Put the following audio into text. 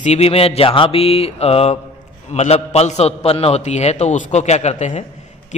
ECB में जहाँ भी मतलब पल्स उत्पन्न होती है तो उसको क्या करते हैं कि